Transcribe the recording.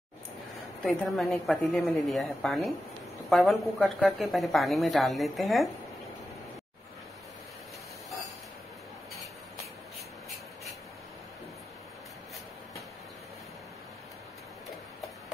तो इधर मैंने एक पतीले में ले लिया है पानी। तो परवल को कट करके पहले पानी में डाल लेते हैं।